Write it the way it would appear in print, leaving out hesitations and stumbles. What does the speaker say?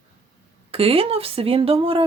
Кинувсь він до мурав'я.